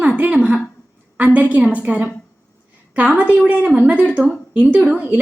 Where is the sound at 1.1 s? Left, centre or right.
Right.